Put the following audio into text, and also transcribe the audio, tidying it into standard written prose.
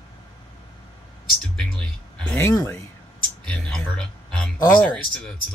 East of Bingley. Bingley? In Alberta. These areas to the